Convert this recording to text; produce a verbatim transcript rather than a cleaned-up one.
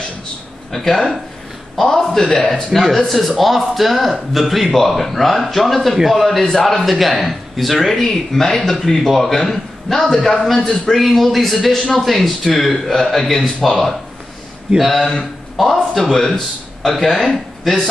Okay? After that, now Yeah. this is after the plea bargain, right? Jonathan Yeah. Pollard is out of the game. He's already made the plea bargain. Now the government is bringing all these additional things to uh, against Pollard. Yeah. Um, afterwards, okay, there's